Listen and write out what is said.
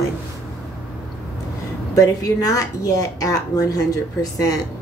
But if you're not yet at 100%,